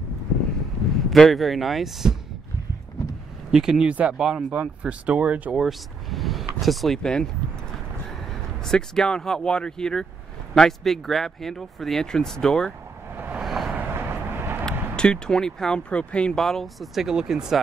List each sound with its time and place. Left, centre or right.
1.1 s speech: centre
3.5 s speech: centre
8.6 s speech: centre
13.4 s vehicle: centre
13.7 s vehicle: right
15.0 s speech: centre